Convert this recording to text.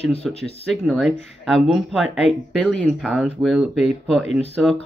Such as signalling, and £1.8 billion will be put in so-called